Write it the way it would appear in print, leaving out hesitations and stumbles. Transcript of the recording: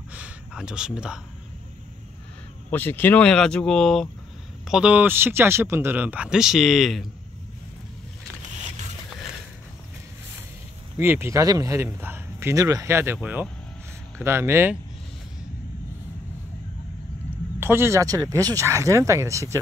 안 좋습니다. 혹시 귀농해 가지고 포도 식재하실 분들은 반드시 위에 비가림을 해야 됩니다. 비닐을 해야 되고요. 그 다음에 토지 자체를 배수 잘 되는 땅에다 식재를.